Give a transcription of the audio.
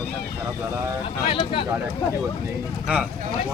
खराब झाला, गाड्या खाली होत नाही.